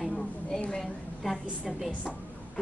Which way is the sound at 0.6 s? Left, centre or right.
Centre.